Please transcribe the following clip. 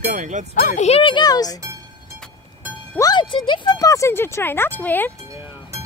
Going. Let's wait. Oh, here it goes. What? It's a different passenger train. That's weird. Yeah.